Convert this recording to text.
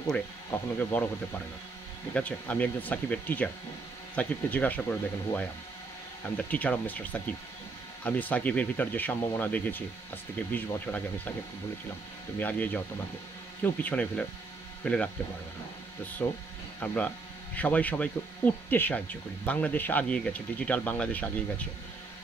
করে কখনো কেউ বড় হতে পারে না, ঠিক আছে? আমি একজন সাকিবের টিচার। সাকিবকে জিজ্ঞাসা করে দেখেন, who I am. I am the teacher of Mister Sakib. আমি সাকিবের ভিতর যে সম্ভাবনা দেখেছি, আজ থেকে 20 বছর আগে আমি সাকিবকে বলেছিলাম, তুমি আগিয়ে যাও, তোমাকে কেউ পিছনে ফেলে ফেলে রাখতে পারবে না। তো সো আমরা সবাই সবাইকে উঠতে সাহায্য করি। বাংলাদেশ আগিয়ে গেছে, ডিজিটাল বাংলাদেশ আগিয়ে গেছে।